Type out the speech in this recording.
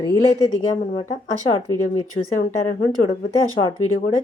Reel అయితే దిగామన్నమాట. ఆ short video మీరు చూసే ఉంటారనుకుని, చూడకపోతే ఆ షార్ట్ వీడియో కూడా.